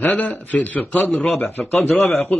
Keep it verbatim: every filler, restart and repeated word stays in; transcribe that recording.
هذا في في القرن الرابع. في القرن الرابع يقول.